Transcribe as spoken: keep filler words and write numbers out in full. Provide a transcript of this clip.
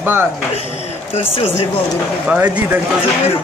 Бах. Да все, заебал. Погоди, так кто забил.